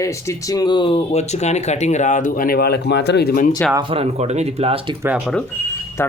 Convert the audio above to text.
Stitching వచ్చు కానీ cutting రాదు అనే వాళ్ళకి మాత్రం ఇది మంచి ఆఫర్ అనుకోవడం. ఇది ప్లాస్టిక్ పేపరు.